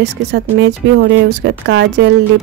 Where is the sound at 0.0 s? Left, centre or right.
Right.